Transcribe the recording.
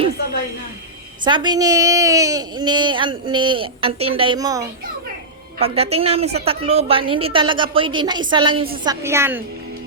Sabay na. Sabi ni Antinday mo, pagdating namin sa Tacloban, hindi talaga pwede na isa lang yung sasakyan.